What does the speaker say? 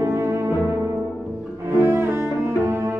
(no speech)